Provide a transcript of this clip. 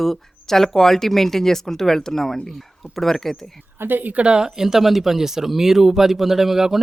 చాలా quality maintain చేసుకుంటూ వెళ్తున్నామండి ఇప్పటి వరకు అయితే. అంటే ఇక్కడ ఎంతమంది పనిచేస్తారు? మీరు ఉపాధి పొందడమే కాకుండా.